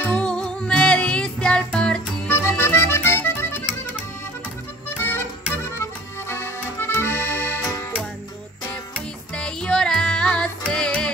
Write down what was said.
Tú me diste al partir. Cuando te fuiste lloraste.